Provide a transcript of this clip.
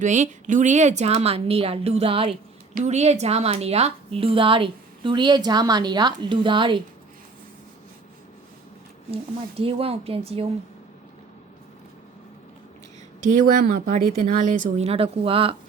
တွင်လူတွေရဲ့ကြားမှာနေတာလူသားတွေလူတွေရဲ့ကြားမှာနေတာလူသားတွေလူတွေရဲ့ကြားမှာနေတာလူသားတွေ။အမ day 1ကိုပြန်ကြည့်အောင်။ Day 1မှာဘာတွေသင်ထားလဲဆိုရင်နောက်တစ်ခုက